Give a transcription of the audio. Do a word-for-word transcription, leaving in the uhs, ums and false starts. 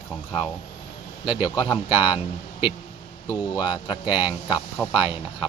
ของเขา และเดี๋ยวก็ทำการปิดตัวตะแกรงกลับเข้าไปนะครับ